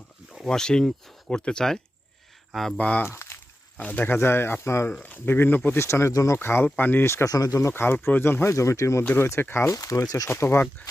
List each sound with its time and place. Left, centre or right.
0.4 s speech: centre
2.7 s speech: left
3.1 s a sound: left
3.8 s speech: left
4.0 s speech: left
5.0 s speech: left
5.7 s speech: left
6.4 s speech: left
6.7 s speech: left
7.0 s speech: left
9.1 s speech: left